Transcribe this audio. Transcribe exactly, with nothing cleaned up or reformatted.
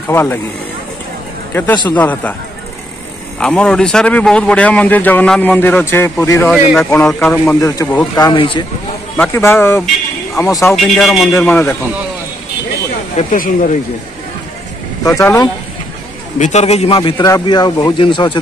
ଦେଖବାର୍ ଲାଗି କେତେ ସୁନ୍ଦର ହେତା। ଆମର ଓଡ଼ିଶାରେ ବି ବହୁତ ବଢିଆ ମନ୍ଦିର, ଜଗନ୍ନାଥ ମନ୍ଦିର ଅଛେ, ପୁରୀର ଯେନ୍ତା କୋଣାର୍କ ମନ୍ଦିର ଅଛି, ବହୁତ କାମ ହେଇଛେ। ବାକି ଆମ ସାଉଥ ଇଣ୍ଡିଆର ମନ୍ଦିର ମାନେ ଦେଖନ୍ତୁ କେତେ ସୁନ୍ଦର ହେଇଛେ। ତ ଚାଲୁନ୍ ଭିତରକେ ଯିମା, ଭିତରେ ବି ଆଉ ବହୁତ ଜିନିଷ ଅଛି।